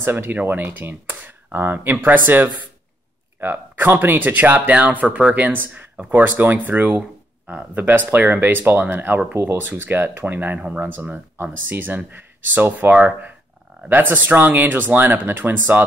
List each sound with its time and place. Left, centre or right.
0.0 s speech: right